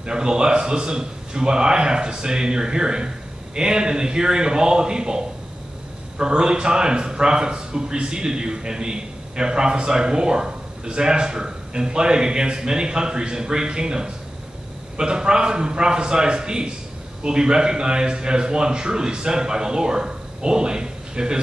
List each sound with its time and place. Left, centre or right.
0.0 s a man's voice: right